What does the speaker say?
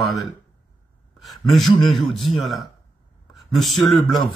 Avè l. Men jounen jodi an la, Mesye Leblanc.